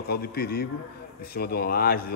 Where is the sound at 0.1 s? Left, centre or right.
Left.